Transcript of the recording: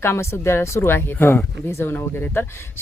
कामं सध्या सुरू आहेत, भिजवणं वगैरे. तर.